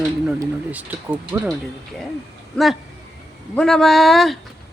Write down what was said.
ನೋಡಿ ನೋಡಿ ನೋಡಿ, ಎಷ್ಟು ಕೊಬ್ಬು ನೋಡಿ ಇದಕ್ಕೆ. ನಾ ಬುನಬಾ.